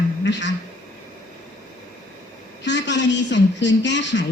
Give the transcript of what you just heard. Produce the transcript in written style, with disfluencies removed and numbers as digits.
นะคะ ถ้ากรณีส่งคืนแก้ไข